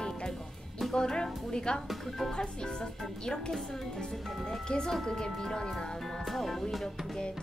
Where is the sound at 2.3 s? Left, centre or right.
Left.